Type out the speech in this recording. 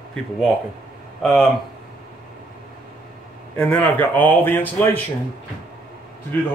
People walking. And then I've got all the insulation to do the